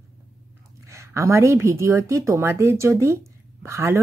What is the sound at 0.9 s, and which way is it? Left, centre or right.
Speech, right.